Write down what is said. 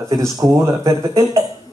في ال school.